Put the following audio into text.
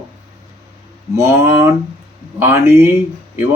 মন, বাণী এবং